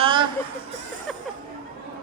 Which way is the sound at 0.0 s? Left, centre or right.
Centre.